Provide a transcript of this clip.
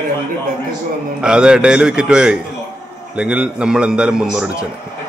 അത് ഇടയിൽ വിക്കറ്റ് പോയി, അല്ലെങ്കിൽ നമ്മൾ എന്തായാലും 300 അടിച്ചേനെ.